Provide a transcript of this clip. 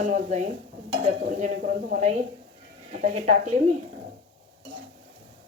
बनवत जाईन, ज्यातून जेणेकरून तुम्हालाही. आता हे टाकले मी.